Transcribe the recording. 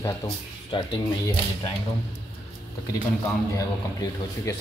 दिखाता हूँ। स्टार्टिंग में ये है ये ड्राइंग रूम, तकरीबन काम जो है वो कंप्लीट हो चुके हैं।